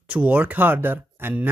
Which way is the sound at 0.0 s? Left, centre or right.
Right.